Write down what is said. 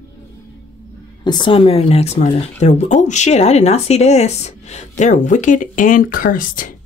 I saw Mary Next Murder. They're, oh shit, I did not see this. They're wicked and cursed.